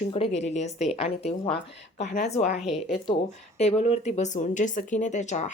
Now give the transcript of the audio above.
कडे गेलेली असते आणि तेव्हा कान्हा जो आहे तो टेबलवरती बसून जे सखीने त्याच्या.